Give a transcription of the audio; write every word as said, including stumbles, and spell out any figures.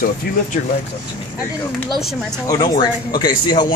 So if you lift your legs up to me, there you go. I didn't lotion my toes. I'm Oh, don't worry. sorry. Okay, see how one.